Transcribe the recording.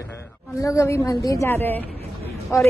हम लोग अभी मंदिर जा रहे हैं और।